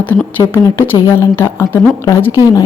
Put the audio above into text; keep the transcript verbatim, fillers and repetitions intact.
అతను చెప్పినట్టు చేయాలంట. అతను రాజకీయ నాయకుడు.